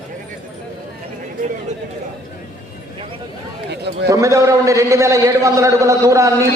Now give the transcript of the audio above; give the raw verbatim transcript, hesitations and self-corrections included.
తొమ్మిదవ రౌండ్ రెండు వేల ఏడు వందల అడుగుల దూరాన్ని.